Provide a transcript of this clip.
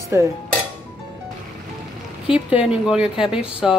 Stir. Keep turning all your cabbage so